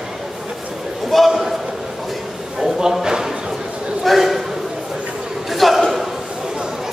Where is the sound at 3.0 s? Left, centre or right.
Centre.